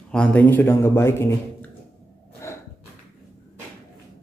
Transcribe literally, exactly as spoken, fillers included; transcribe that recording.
Lantainya sudah nggak baik ini.